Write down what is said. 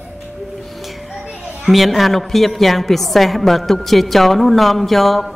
មានអានុភាពយ៉ាងពិសេស។ បើទុកជាចោរនោះនាំយក